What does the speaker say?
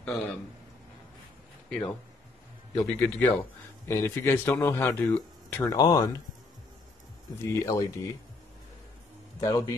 You know, you'll be good to go. And if you guys don't know how to turn on the LED, that'll be